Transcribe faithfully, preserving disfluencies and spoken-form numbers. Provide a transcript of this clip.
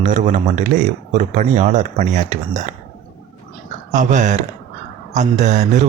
நிறுவனம் ஒன்றிலே ஒரு பணியாளர் பணியாற்றி வந்தார். அவர் அந்த நிறுவ.